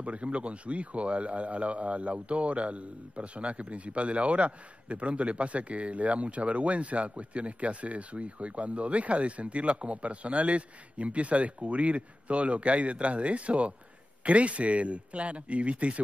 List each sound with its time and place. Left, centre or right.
0.0 s speech: right